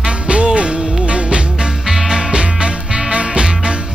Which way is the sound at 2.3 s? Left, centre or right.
Right.